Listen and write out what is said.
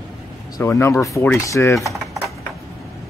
So a number 40 sieve.